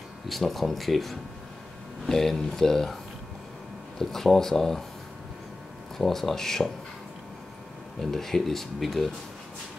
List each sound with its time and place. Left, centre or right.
0.3 s speech: centre
4.0 s speech: centre
5.9 s speech: centre
8.0 s speech: centre